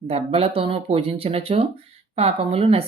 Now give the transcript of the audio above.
దర్భలతోనూ పూజించినచో పాపములు.